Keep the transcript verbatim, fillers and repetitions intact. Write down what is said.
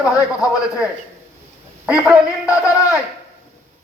ভাষায় কথা বলেছে, তীব্র নিন্দা জানাই।